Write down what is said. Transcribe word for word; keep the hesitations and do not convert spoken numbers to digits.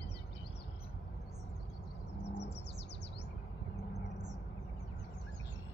(no speech)